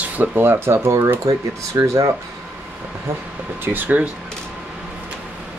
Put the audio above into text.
Flip the laptop over real quick, get the screws out. Two screws.